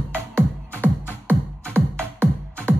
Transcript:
(no speech)